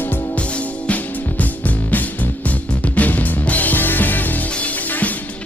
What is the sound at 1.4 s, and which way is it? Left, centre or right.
Music, left.